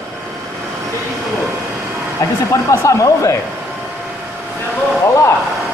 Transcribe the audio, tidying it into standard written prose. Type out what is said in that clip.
Aqui você pode passar a mão, velho. Olha lá.